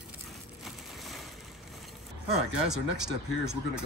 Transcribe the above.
All right, guys, our next step here is we're gonna go